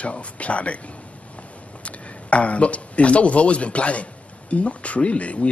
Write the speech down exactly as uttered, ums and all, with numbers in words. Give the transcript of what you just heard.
Of planning. And but I thought we've always been planning. Not really. We